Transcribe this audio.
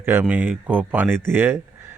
আমি পানি দিয়ে।